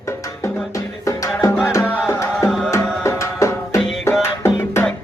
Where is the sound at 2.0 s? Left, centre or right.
Left.